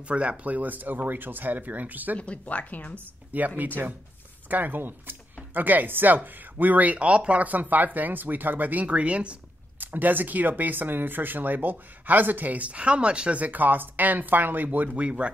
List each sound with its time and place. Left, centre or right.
0.1 s speech: right
2.1 s speech: left
3.3 s speech: right
8.8 s speech: right
9.8 s speech: right
14.9 s speech: right